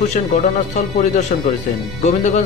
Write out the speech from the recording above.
হোসেন ঘটনাস্থল পরিদর্শন করেছেন। গোবিন্দগঞ্জ।